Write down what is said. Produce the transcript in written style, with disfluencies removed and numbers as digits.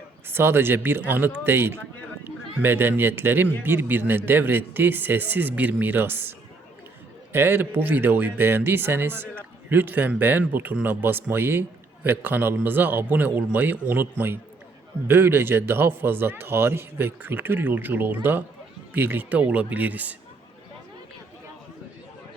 sadece bir anıt değil, medeniyetlerin birbirine devrettiği sessiz bir miras. Eğer bu videoyu beğendiyseniz lütfen beğen butonuna basmayı ve kanalımıza abone olmayı unutmayın. Böylece daha fazla tarih ve kültür yolculuğunda birlikte olabiliriz.